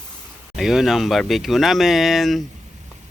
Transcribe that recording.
Ayun ang barbecue namin.